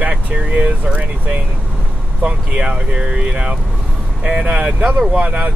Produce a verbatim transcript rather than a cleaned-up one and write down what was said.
Bacterias or anything funky out here, you know. And uh, another one, uh,